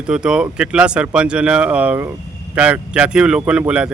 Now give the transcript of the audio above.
તો કેટલા સરપંચ અને ક્યાંથી લોકોને બોલાયા?